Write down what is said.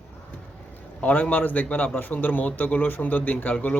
অনেক মানুষ দেখবেন আপনার সুন্দর মুহূর্তগুলো, সুন্দর দিনকালগুলো।